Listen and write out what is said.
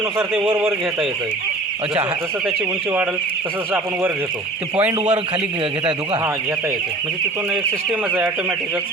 नुसार ते वर वर घेता येतं. जसं त्याची उंची वाढेल तसं तसं आपण वर घेतो. ते पॉईंट वर खाली घेता येतो का? हां, घेता येते. म्हणजे तिथून एक सिस्टीमच आहे ऑटोमॅटिकच.